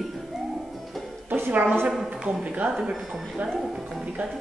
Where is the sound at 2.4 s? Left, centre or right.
Right.